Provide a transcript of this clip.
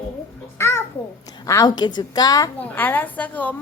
아홉. 9개 줄까? 네. 알았어. 그 엄마.